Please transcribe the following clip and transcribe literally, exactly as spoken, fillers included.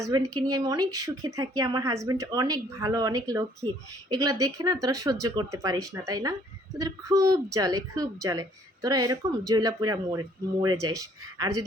হাজব্যান্ডকে নিয়ে আমি অনেক সুখে থাকি, আমার হাজব্যান্ড অনেক ভালো, অনেক লক্ষ্মী। এগুলো দেখে না তোরা সহ্য করতে পারিস না, তাই না? তোদের খুব জ্বলে, খুব জ্বলে, তোরা এরকম জৈলাপুরা মরে মরে যাস। আর যদি।